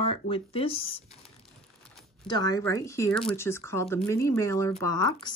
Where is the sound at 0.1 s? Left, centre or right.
Left.